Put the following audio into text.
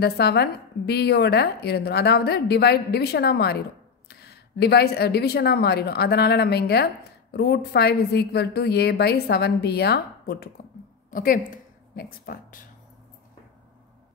இந்த 7 பியோட இருந்துடும். அதாவது டிவிஷனாக மாறிடும், டிவிஷனாக மாறிடும். அதனால் நம்ம இங்கே √5 is equal to a by 7 பியாக போட்டிருக்கோம். Okay, next part.